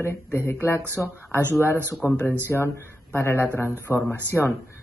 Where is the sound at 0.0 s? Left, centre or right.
Left.